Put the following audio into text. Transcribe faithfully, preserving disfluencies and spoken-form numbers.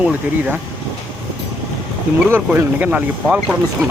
உங்களுக்கு தெரியுதா? இது முருகர் கோயில் நினைக்கிறேன். நாளைக்கு பால் குடம்னு சொன்னாங்க.